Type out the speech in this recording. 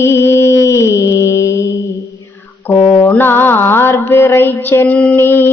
கோணார் பிறை சென்னி.